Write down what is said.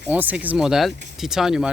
18 model Titanium.